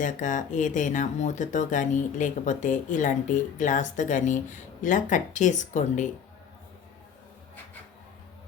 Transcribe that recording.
ఏదైనా మూతతో కానీ లేకపోతే ఇలాంటి గ్లాస్తో కానీ ఇలా కట్ చేసుకోండి.